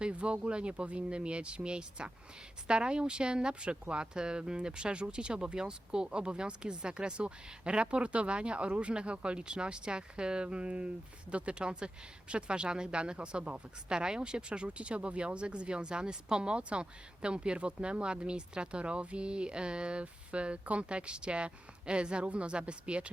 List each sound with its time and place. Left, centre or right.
0.0 s speech: right